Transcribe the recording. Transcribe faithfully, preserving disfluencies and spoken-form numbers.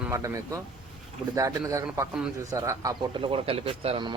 అనమాట మీకు. ఇప్పుడు దాటింది కాకుండా పక్కన ఉంది చూసారా, ఆ పొట్టులు కూడా కలిపిస్తారన్నమాట.